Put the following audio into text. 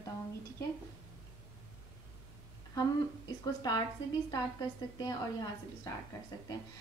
बताऊंगी, ठीक है। हम इसको स्टार्ट से भी स्टार्ट कर सकते हैं और यहाँ से भी स्टार्ट कर सकते हैं।